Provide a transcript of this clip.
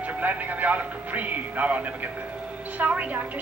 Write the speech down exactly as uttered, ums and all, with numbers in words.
Of landing on the Isle of Capri. Now I'll never get there. Sorry, Doctor.